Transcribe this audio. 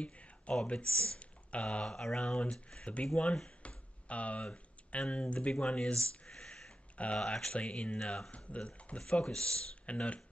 Orbits around the big one, and the big one is actually in the focus and not